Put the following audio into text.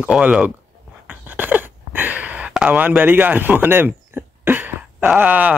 All log. A man belly gone on him. Ah.